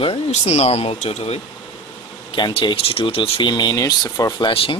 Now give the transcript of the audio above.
It's normal totally. Can take 2 to 3 minutes for flashing.